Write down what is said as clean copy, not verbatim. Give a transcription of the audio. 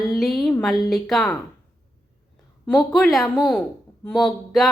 మల్లి మల్లిక. ముకుళము మొగ్గ.